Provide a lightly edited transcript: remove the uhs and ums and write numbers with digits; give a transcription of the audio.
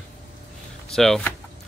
So.